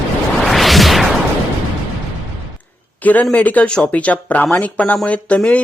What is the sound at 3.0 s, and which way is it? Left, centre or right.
A man's voice, left.